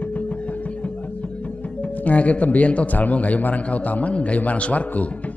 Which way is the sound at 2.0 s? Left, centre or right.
Left.